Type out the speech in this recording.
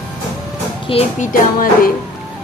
খেপিটা আমাদের।